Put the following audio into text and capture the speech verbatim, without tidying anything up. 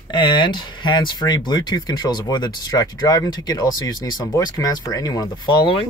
And hands-free Bluetooth controls. Avoid the distracted driving ticket. Also use Nissan voice commands for any one of the following.